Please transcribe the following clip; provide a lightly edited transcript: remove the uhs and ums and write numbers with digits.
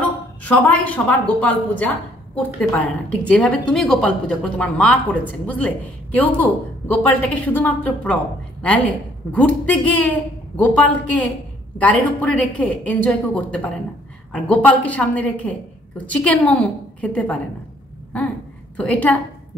সবাই সবার গোপাল পূজা করতে পারে না, ঠিক যেভাবে তুমি গোপাল পূজা করো, তোমার মা করেছেন, বুঝলে? কেউ কেউ গোপালটাকে শুধুমাত্র প্রপ, নাহলে ঘুরতে গিয়ে গোপালকে গাড়ির উপরে রেখে এনজয় কেউ করতে পারে না, আর গোপালকে সামনে রেখে কেউ চিকেন মোমো খেতে পারে না। হ্যাঁ, তো এটা।